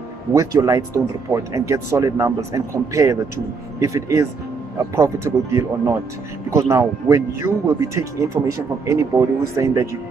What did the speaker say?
With your Lightstone report and get solid numbers and compare the two if it is a profitable deal or not. Because now when you will be taking information from anybody who's saying that you